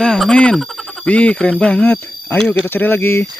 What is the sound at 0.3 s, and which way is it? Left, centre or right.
Speech, left.